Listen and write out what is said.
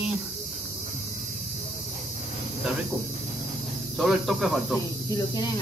Está rico. Solo el toque faltó. Sí, si lo quieren.